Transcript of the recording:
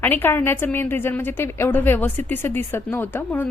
आणि काढण्याचं main reason म्हणजे ते एवढं व्यवस्थित तिथं दिसत नव्हतं, म्हणून.